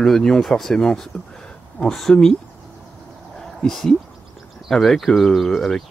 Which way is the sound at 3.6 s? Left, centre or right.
Centre.